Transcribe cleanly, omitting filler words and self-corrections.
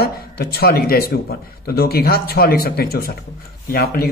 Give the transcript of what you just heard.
है तो 6 लिख दिया इसके ऊपर, तो 2 की घात 6 लिख सकते हैं 64 को। तो यहाँ पर लिख।